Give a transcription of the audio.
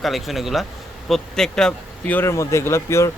Collection এগুলা প্রত্যেকটা পিওরের মধ্যে, এগুলো পিওর।